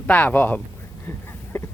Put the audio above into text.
ต้าพร้อม